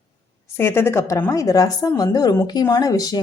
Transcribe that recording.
சேர்த்ததுக்கப்புறமா இது ரசம் வந்து ஒரு முக்கியமான விஷயம்.